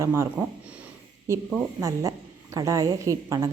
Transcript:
இருக்கும். இப்போது நல்ல கடாயை ஹீட் பண்ணுங்க.